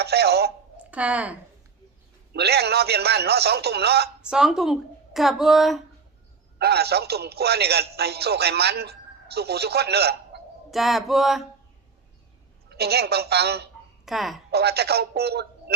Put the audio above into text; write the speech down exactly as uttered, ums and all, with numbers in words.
บใส่เอา ค่ะ มื้อแรงเนาะเพียนบ้านเนาะสองทุ่มเนาะ สองทุ่มค่ะปู่ อ่าสองทุ่มกว่านี่ก็ให้โชคให้มันสู่ผู้สุคนเด้อ จ้าปู่ แห้งๆปัง ค่ะ ๆเพราะว่าแต่เขาปู